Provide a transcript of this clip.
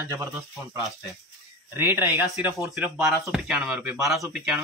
जबरदस्त कॉन्ट्रास्ट है। रेट रहेगा सिर्फ और सिर्फ 1295 रुपए, 1295।